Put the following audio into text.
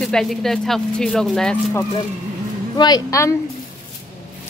Bed, you can never tell for too long there, that's the problem. Right.